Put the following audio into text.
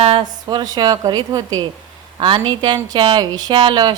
स्पर्श करीत होते आणि त्यांच्या विशाल.